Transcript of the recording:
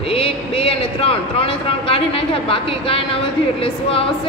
1, 2 અને 3, ત્રણે ત્રણ કાઢી નાખ્યા, બાકી કાંઈ ના વધ્યું, એટલે શું આવશે?